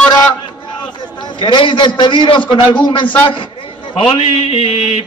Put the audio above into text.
Ahora, ¿queréis despediros con algún mensaje? Oli.